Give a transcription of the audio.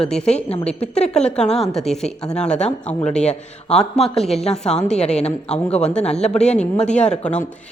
திசை நம்முடைய பித்திருக்களுக்கான அந்த திசை. அதனால தான் அவங்களுடைய ஆத்மாக்கள் எல்லாம் சாந்தி அடையணும், அவங்க வந்து நல்லபடியாக நிம்மதியாக இருக்கணும்.